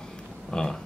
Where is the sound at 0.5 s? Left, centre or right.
Centre.